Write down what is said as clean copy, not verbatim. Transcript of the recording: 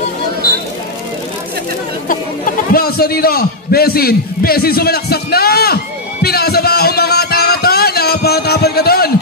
Paso dito, Besin. Besin sumalaksak na! Pinasa ba umangat-angatan? Nakapatapan ka doon.